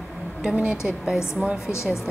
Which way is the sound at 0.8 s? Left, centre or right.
Centre.